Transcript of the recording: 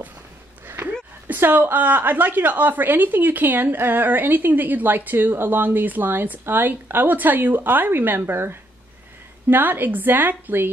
So I'd like you to offer anything you can or anything that you'd like to along these lines. I will tell you, I remember not exactly.